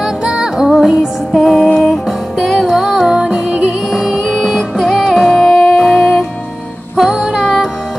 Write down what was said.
直りして手を握ってほら。